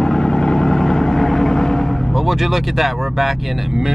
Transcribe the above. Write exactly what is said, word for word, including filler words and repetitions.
Well, would you look at that? We're back in.